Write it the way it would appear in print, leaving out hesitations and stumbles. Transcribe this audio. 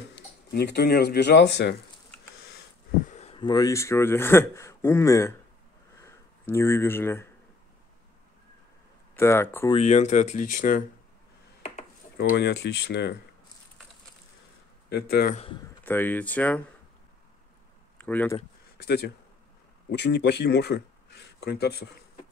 Никто не разбежался. Муравьишки вроде умные. Не выбежали. Так, круенты отлично. Колония отличная. Это третья. Круенты. Кстати, очень неплохие морфы круентатусов.